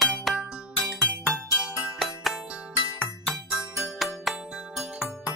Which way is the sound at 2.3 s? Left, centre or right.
Right.